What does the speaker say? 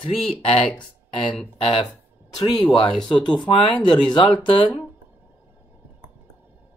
3x and F3y. So to find the resultant,